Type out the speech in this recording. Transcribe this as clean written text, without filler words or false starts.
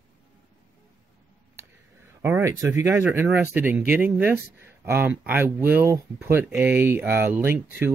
Alright, so if you guys are interested in getting this, I will put a link to